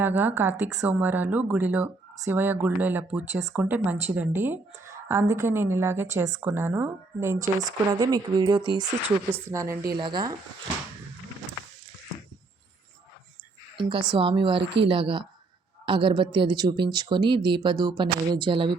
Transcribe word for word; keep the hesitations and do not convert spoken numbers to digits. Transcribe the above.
ఇలాగా కార్తీక సోమవారాలు గుడిలో, శివయ్య గుడిలో ఇలా పూజ చేసుకుంటే మంచిదండి. అందుకే నేను ఇలాగే చేసుకున్నాను. నేను చేసుకున్నదే మీకు వీడియో తీసి చూపిస్తున్నానండి ఇలాగా. ఇంకా స్వామివారికి ఇలాగా అగరబత్తి అది చూపించుకొని దీపధూప నైవేద్యాలు అవి.